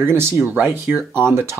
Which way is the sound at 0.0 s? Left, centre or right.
Right.